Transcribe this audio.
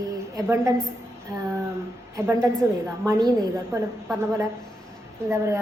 Abundance എഴുതുക, മണി എഴുതുക. പോലെ പറഞ്ഞ പോലെ എന്താ പറയുക.